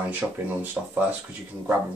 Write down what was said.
shopping on stuff first, because you can grab a